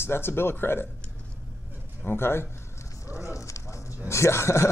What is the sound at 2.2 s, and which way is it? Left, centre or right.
Speech, left.